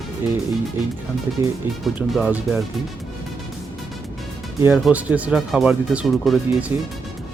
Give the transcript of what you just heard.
এইখান থেকে এই পর্যন্ত আসবে আর কি। এয়ার হোস্টেসরা খাবার দিতে শুরু করে দিয়েছে।